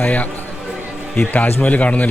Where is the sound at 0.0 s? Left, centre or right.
Left.